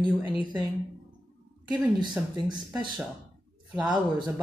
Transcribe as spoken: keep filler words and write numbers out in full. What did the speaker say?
You anything, giving you something special, flowers, a